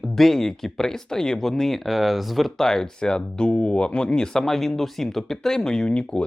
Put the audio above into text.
Деякі пристрої, вони звертаються до. Ну, ні, сама Windows 7 то підтримує Unicode.